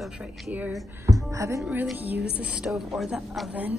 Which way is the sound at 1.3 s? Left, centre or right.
Right.